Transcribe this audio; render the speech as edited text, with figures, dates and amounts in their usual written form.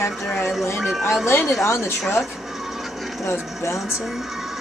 After I landed on the truck, but I was bouncing.